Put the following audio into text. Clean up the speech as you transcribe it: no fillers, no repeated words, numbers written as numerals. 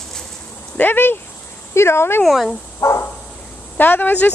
Livy, you're the only one. The other one's just